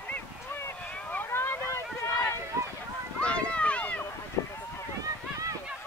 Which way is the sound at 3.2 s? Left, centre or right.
Centre.